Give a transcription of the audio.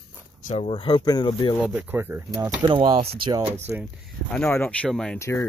So we're hoping it'll be a little bit quicker. Now, it's been a while since y'all have seen. I know I don't show my interior.